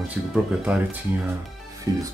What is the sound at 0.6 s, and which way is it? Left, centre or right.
Speech, centre.